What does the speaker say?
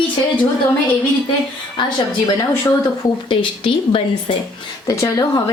છે. જો તમે એવી રીતે આ સબ્જી બનાવશો તો ખૂબ ટેસ્ટી બનશે. તો ચલો હવે.